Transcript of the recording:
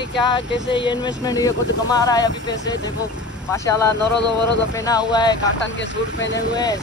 क्या कैसे ये इन्वेस्टमेंट ये खुद कमा रहा है अभी पैसे। देखो माशाल्लाह नौरोज़ा वरोज़ा पहना हुआ है, कॉटन के सूट पहने हुए हैं।